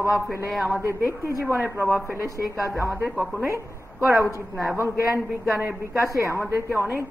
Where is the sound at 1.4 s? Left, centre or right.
Right.